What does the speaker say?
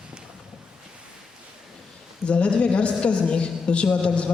Zaledwie garstka z nich dożyła tzw.